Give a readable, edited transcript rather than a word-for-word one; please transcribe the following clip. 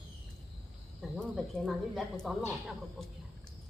那侬不吃嘛，你来不到闹，那个不吃。